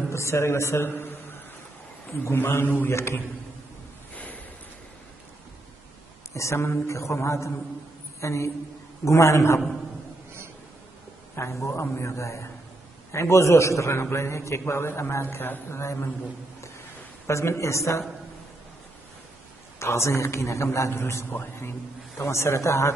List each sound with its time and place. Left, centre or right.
0.1 s a man's voice: left
0.8 s a man's voice: left
2.9 s a man's voice: left
4.1 s a sound: left
6.3 s a man's voice: left
11.3 s a man's voice: left
14.7 s a man's voice: left
17.3 s a man's voice: left
19.8 s a man's voice: left
21.0 s a man's voice: left
22.2 s a man's voice: left